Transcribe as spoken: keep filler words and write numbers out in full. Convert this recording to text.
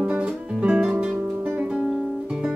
(no speech)